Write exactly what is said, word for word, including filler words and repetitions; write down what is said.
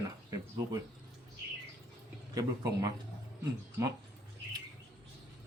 นะเป็นลูกเลย เก็บลูกส่งมาอืมเหมาะ